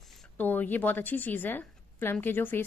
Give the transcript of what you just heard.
तो ये बहुत अच्छी चीज़ है प्लम के जो फेस।